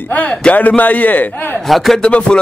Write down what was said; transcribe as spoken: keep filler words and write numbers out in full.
Gaadhi maayee ha ka daba fula.